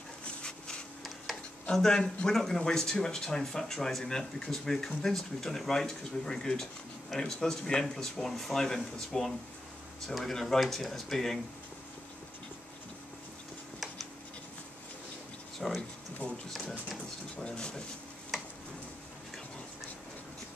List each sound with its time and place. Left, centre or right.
0.2 s dog: centre
1.7 s speech: centre
15.6 s speech: centre
17.4 s speech: centre